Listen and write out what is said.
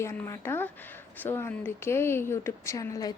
అనమాట. సో అందుకే YouTube channel అయితే.